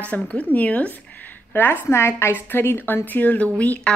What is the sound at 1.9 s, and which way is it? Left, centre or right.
A woman's voice, left.